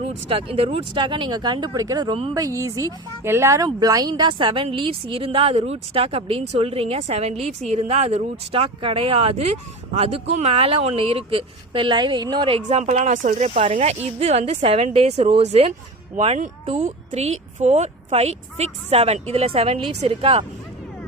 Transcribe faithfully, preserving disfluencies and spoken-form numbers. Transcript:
Root stock. இந்த root ஸ்டாக்கை நீங்கள் கண்டுபிடிக்கிறது ரொம்ப ஈஸி. எல்லாரும் பிளைண்டாக செவன் லீவ்ஸ் இருந்தால் அது ரூட் ஸ்டாக் அப்படின்னு சொல்கிறீங்க. செவன் லீவ்ஸ் இருந்தால் அது ரூட் ஸ்டாக் கிடையாது. அதுக்கும் மேலே ஒன்று இருக்குது. இப்போ லைவ் இன்னொரு எக்ஸாம்பிளாக நான் சொல்கிறேன் பாருங்கள். இது வந்து seven days rose. One, two, three, four, five, six, seven. இதில் செவன் லீவ்ஸ் இருக்கா?